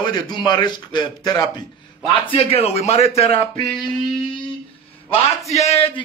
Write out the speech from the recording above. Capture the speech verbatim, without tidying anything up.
When they do marriage uh, therapy. But girl we marriage therapy. But the